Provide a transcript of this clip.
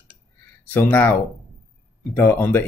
So now on the